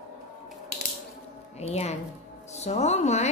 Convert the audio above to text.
Ayan. So, may